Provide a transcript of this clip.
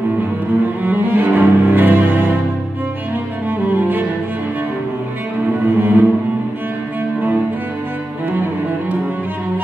(no speech)